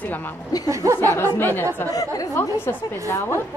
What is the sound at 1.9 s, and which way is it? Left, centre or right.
Speech, left.